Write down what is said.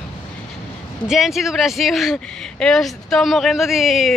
Gente do Brasil, eu estou morrendo de